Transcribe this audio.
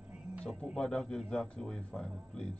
So put back exactly where you find it, please.